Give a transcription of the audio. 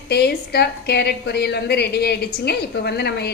டேஸ்ட்டாக கேரட் பொரியல் வந்து ரெடி ஆகிடுச்சுங்க. இப்போ வந்து நம்ம